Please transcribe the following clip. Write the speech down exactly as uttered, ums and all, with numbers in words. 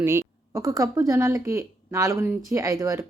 ఒక కప్పు జొన్నలకి నాలుగు నుంచి ఐదు వరకు.